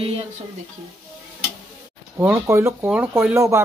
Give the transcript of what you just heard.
ସବୁ ଦେଖିବି। କ'ଣ କହିଲ, କ'ଣ କହିଲ?